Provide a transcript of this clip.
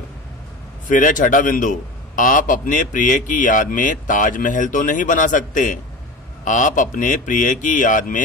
फिर है छठा बिंदु, आप अपने प्रिय की याद में ताजमहल तो नहीं बना सकते। आप अपने प्रिय की याद में।